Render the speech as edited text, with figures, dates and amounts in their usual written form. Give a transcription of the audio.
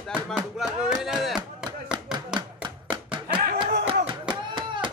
તારી માં ટુકડા જોઈ લે.